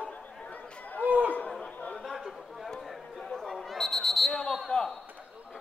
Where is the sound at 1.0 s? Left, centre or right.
Right.